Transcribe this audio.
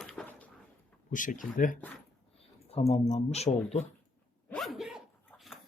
Bu şekilde tamamlanmış oldu.